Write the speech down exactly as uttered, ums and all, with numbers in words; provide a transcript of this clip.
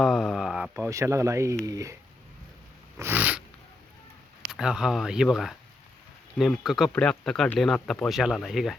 पावसा लागलाय. हा हा ही बघा, नेमकं कपडे आत्ता काढले ना, आत्ता पाऊस लागला. हे काय?